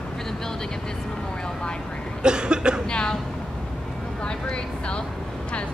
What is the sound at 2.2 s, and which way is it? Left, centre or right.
Cough, right.